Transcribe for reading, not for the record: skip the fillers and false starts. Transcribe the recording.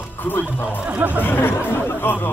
黒い方は。どうぞ。